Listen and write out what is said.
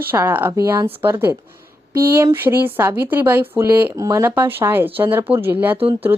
शाळा अभियान स्पर्धेत PM Shri Savitribai Phule मनपा शाळेत चंद्रपूर जिल्ह्यातून.